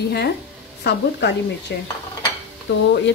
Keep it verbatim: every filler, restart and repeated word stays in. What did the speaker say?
हैं साबुत काली मिर्चें। तो ये।